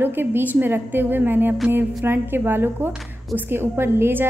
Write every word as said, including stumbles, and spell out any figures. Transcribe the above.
के बीच में रखते हुए मैंने अपने फ्रंट के बालों को उसके ऊपर ले जाया।